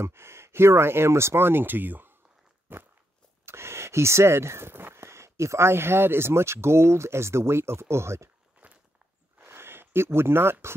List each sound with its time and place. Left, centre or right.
0.0 s speech: right
2.7 s walk: right
3.4 s speech: right
8.6 s walk: right
9.5 s speech: right